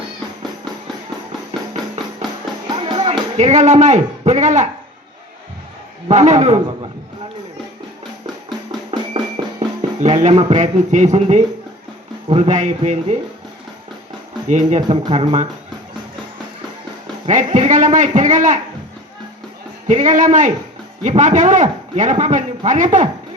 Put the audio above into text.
తిరగలమ్మాయి, తిరగల. లల్లమ్మ ప్రయత్నం చేసింది, వృధా అయిపోయింది. ఏం చేస్తాం, కర్మ. రైట్, తిరగలమ్మాయి, తిరగల, తిరగలమ్మాయి. ఈ పాప ఎవరు? ఎర్ర పాప, పరిగెత్తు.